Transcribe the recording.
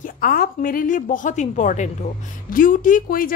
कि आप मेरे लिए बहुत इंपॉर्टेंट हो। ड्यूटी कोई।